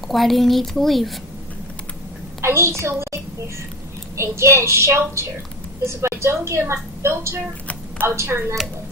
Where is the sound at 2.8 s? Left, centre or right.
Right.